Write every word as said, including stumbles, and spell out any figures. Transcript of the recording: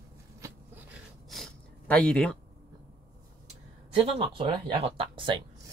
第二點，小粉墨水咧有一個特性。